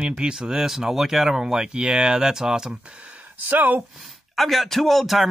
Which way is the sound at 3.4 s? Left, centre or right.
Right.